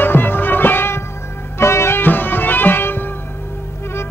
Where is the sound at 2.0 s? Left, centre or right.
Left.